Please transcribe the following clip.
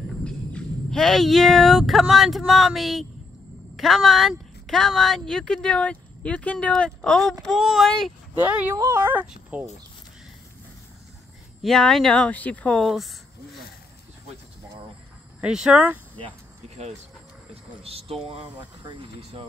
Hey, you, come on to mommy. Come on, come on, you can do it. You can do it. Oh boy, there you are. She pulls. Yeah, I know, she pulls. Just wait till tomorrow. Are you sure? Yeah, because it's going to storm like crazy, so.